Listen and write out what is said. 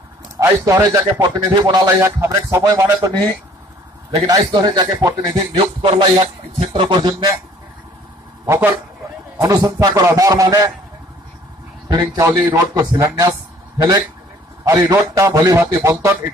आज तोहरे जाके प्रतिनिधि बनाला है, हमरे समय माने तो नहीं, लेकिन आज तोहरे जाके प्रतिनिधि नियुक्त करला है क्षेत्र को जन्य ओकर अनुशंसा कर आधार माने तिरिंग चावली रोड को शिलान्यास हेलेक और रोडटा भली भांति बनतन।